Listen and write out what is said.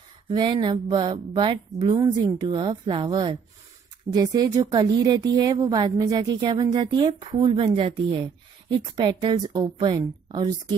When a bud blooms into a flower, जैसे जो कली रहती है वो बाद में जाके क्या बन जाती है? फूल बन जाती है। Its petals open, और उसकी।